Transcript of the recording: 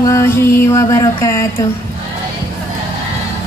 Warahmatullahi wabarakatuh.